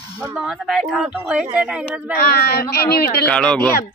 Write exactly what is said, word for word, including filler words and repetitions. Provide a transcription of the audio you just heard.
तो भाई कालो तो वही छे कांग्रेस भाई। कालो गो।